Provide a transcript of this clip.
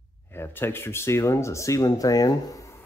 You have textured ceilings, a ceiling fan.